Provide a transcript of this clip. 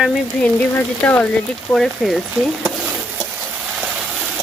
আমি ভেন্ডি ভাজিটা অলরেডি করে ফেলছি।